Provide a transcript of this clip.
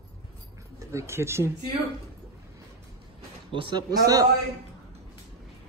To the kitchen. See you. What's up? What's up?